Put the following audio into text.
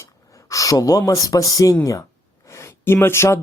Шолома спасіння і меча.